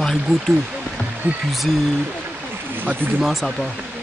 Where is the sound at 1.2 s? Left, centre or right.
Right.